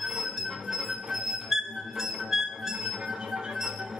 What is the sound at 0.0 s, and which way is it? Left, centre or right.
Music, centre.